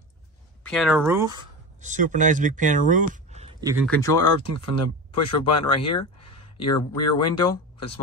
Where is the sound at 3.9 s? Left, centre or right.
Centre.